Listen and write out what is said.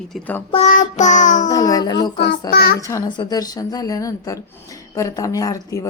तिथं घालवायला लोक असतात. आणि छान असं दर्शन झाल्यानंतर परत आम्ही आरती.